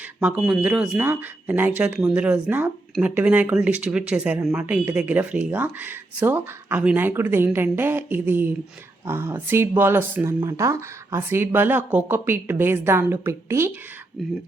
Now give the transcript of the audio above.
మాకు ముందు రోజున, వినాయక చవితి ముందు రోజున మట్టి వినాయకులు డిస్ట్రిబ్యూట్ చేశారనమాట ఇంటి దగ్గర ఫ్రీగా. సో ఆ వినాయకుడిది ఏంటంటే ఇది సీడ్ బాల్ వస్తుందన్నమాట. ఆ సీడ్ బాల్ ఆ కోకోపీట్ బేస్ దానిలో పెట్టి.